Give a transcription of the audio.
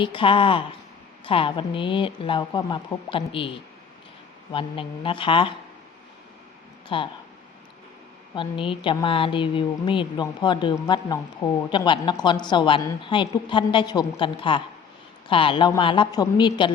ค่ะ ค่ะ วันนี้เราก็มาพบกันอีก วันหนึ่งนะคะ ค่ะ วันนี้จะมารีวิวมีดหลวงพ่อเดิมวัดหนองโพ จังหวัดนครสวรรค์ให้ทุกท่านได้ชมกันค่ะ ค่ะ เรามารับชมมีดกัน